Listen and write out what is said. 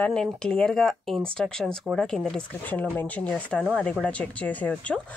నేను క్లియర్గా ఇన్స్ట్రక్షన్స్ కూడా కింద డిస్క్రిప్షన్లో మెన్షన్ చేస్తాను, అది కూడా చెక్ చేసేయచ్చు.